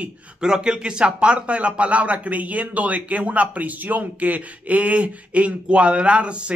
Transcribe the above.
Pero aquel que se aparta de la palabra creyendo de que es una prisión, que es encuadrarse.